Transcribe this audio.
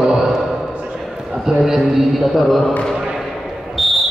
A plecy likwidatorów.